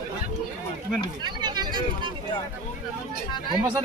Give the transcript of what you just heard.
কিমান দিবি? গম পাইছা?